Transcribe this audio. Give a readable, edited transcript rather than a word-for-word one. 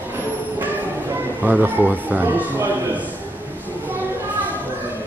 هذا أخوه الثاني.